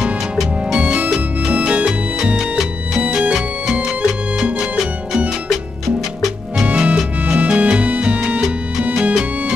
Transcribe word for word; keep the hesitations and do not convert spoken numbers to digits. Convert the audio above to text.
(no speech)